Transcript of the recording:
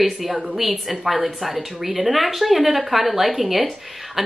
The Young Elites, and finally decided to read it, and I actually ended up kind of liking it.